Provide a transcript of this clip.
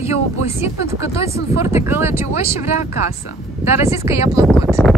E obosit pentru că toți sunt foarte gălăgioși și vrea acasă. Dar a zis că i-a plăcut.